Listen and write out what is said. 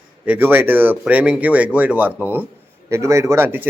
Egg white ఫ్రేమింగ్కి egg white వాడుతున్నాము. Egg white కూడా అంటించి.